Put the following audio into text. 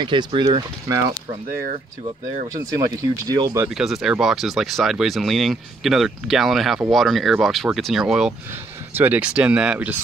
Crankcase breather mount from there to up there, which doesn't seem like a huge deal, but because this airbox is like sideways and leaning, get another gallon and a half of water in your airbox before it gets in your oil. So I had to extend that. We just